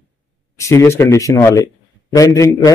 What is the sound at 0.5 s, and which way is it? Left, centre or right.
Speech, centre.